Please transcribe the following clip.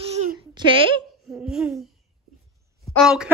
Okay? Okay.